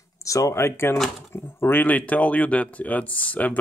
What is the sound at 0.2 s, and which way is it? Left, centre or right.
Speech, left.